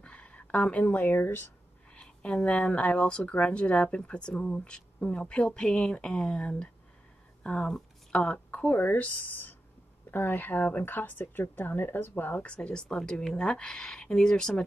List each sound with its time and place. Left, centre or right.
0.0 s speech: left
1.9 s speech: centre
8.7 s speech: left
12.4 s speech: left